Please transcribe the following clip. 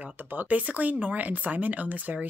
Out the book. Basically, Nora and Simon own this very